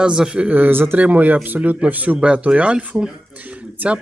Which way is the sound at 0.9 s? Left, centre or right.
Right.